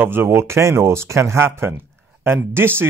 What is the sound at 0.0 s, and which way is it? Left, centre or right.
Speech, right.